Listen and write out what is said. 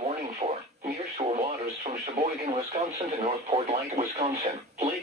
Warning for nearshore waters from Sheboygan, Wisconsin to Northport Light, Wisconsin. Lake.